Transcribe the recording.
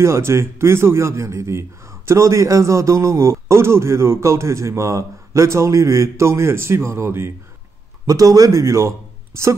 ယအကြိမ်သွေးဆုပ်ရပြန်လေသည်။ကျွန်တော်သည်အန်စာသုံးလုံးကိုအုတ်ထုပ်ထဲသို့ကောက်ထည့်ချိန်မှာလက်ချောင်းလေးတွေတုံလျက်ရှိပါတော့သည်။မတော်ဘဲနေပြီလော။